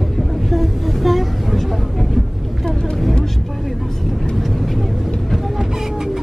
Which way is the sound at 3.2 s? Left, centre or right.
Centre.